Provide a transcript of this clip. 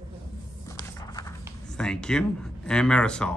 Thank you. And Marisol.